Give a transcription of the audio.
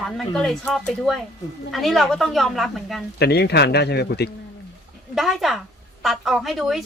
มันก็เลยชอบไปด้วย อันนี้เราก็ต้องยอมรับเหมือนกัน แต่นี้ยังทานได้ใช่ไหมครูติ๊ก ได้จ้ะตัดออกให้ดู